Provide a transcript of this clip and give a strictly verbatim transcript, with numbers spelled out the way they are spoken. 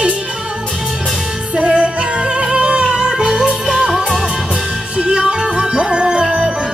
世无所。